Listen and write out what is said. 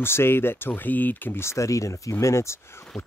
Who say that Tawheed can be studied in a few minutes or